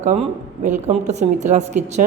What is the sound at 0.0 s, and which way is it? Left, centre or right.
Speech, right.